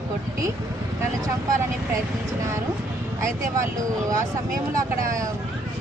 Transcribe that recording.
కొట్టి నన్ను చంపాలని ప్రయత్నించినారు. అయితే వాళ్ళు ఆ సమయంలో అక్కడ.